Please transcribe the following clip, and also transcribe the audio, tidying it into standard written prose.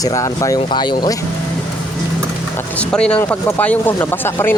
Siraan pa yung payong ko eh. At least pa rin ang pagpapayong ko, nabasa pa rin.